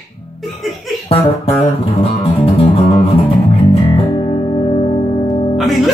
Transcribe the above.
I mean,